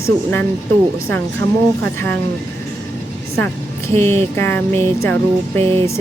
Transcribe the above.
Suṇantu saggamokkhadaṃ. Sagge kāme ca rūpe